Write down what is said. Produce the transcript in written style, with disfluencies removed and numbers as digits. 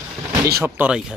এই সব তরাই খায়।